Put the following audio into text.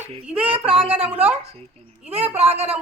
ఇదే ప్రాంగణంలో.